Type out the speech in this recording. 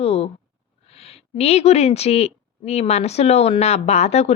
నీ గురించి, నీ మనసులో ఉన్న బాధ.